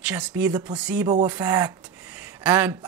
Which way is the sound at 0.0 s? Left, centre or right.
Centre.